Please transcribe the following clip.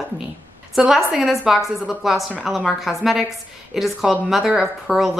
Hug me. So the last thing in this box is a lip gloss from Alamar Cosmetics. It is called Mother of Pearl.